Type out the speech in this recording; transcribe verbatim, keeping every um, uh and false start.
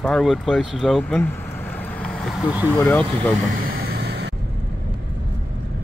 Firewood place is open. Let's go see what else is open.